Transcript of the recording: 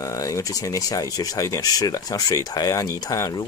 因为之前有点下雨，确实它有点湿了，像水苔啊、泥炭啊，如。